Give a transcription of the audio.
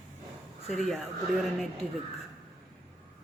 சரியா? இப்படி ஒரு நெட் இருக்கு.